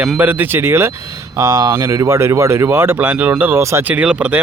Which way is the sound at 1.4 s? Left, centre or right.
Right.